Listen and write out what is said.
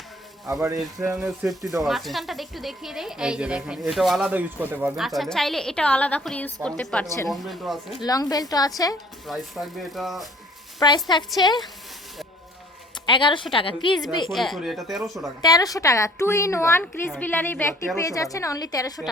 আবার এখানে সেফটি দেওয়া আছে। মাঝখানটা একটু দেখিয়ে দেই। এই যে দেখেন, এটাও আলাদা ইউজ করতে পারবেন। আচ্ছা, চাইলে এটা আলাদা করে ইউজ করতে পারছেন। লং বেল্টও আছে। লং বেল্টও আছে। প্রাইস থাকবে এটা, প্রাইস থাকছে 1100 টাকা। ক্রিসবি, সরি, এটা 1300 টাকা। 1300 টাকা। 2 in 1 Chris বিলার এই ব্যাগটি পেয়ে যাচ্ছেন অনলি 1300।